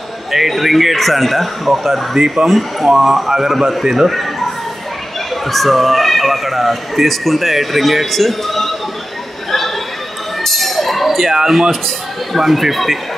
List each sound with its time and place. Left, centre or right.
0.3 s speech: centre
2.1 s a man's voice: centre
4.1 s a sound: centre
5.5 s speech: centre
10.4 s a sound: centre
11.2 s a man's voice: centre
12.4 s speech: centre